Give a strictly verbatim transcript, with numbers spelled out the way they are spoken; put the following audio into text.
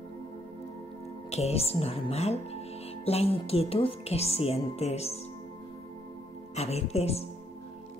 Que es normal la inquietud que sientes. A veces